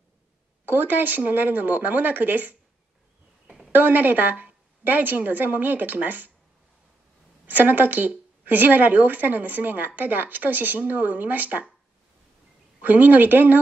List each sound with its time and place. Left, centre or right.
0.7 s a woman's voice: right
3.7 s a woman's voice: right
7.4 s a woman's voice: right
12.8 s a woman's voice: right